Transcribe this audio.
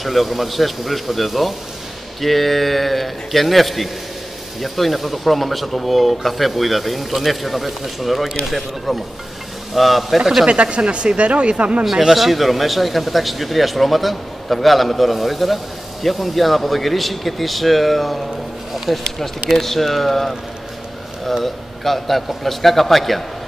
Ελαιοχρωματιστές που βρίσκονται εδώ και νέφτι. Γι' αυτό είναι αυτό το χρώμα μέσα το καφέ που είδατε. Είναι το νέφτι όταν πέφτει μέσα στο νερό, γίνεται αυτό το χρώμα. Έχουν πετάξει ένα σίδερο, είδαμε μέσα. Ένα σίδερο μέσα, είχαν πετάξει 2-3 στρώματα, τα βγάλαμε τώρα νωρίτερα και έχουν αναποδογυρίσει και αυτές τις πλαστικές, τα πλαστικά καπάκια.